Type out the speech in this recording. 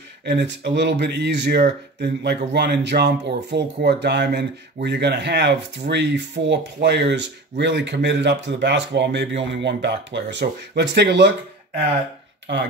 And it's a little bit easier than like a run and jump or a full court diamond where you're going to have 3, 4 players really committed up to the basketball, maybe only one back player. So let's take a look at